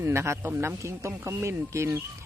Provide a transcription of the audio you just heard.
นะคะ ต้มน้ำขิงต้มขมิ้นกิน